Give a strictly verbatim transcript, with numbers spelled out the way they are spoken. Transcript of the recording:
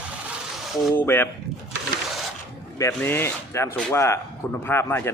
ปูแบบ แบบนี้อาจารย์สุขว่าคุณภาพน่าจะ